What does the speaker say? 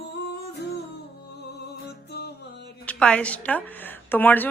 পায়েসটা তোমার জন্য।